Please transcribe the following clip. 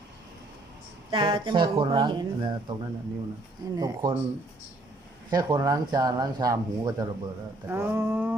ตาจะ แค่ มอง คนล้าง ไม่เห็น เนี่ยตรงนั้นน่ะนิ้วนะ นั่นแหละ ตรงคน แค่คนล้างจานล้างชามหูก็จะระเบิดแล้วแต่ อ๋อ ก่อน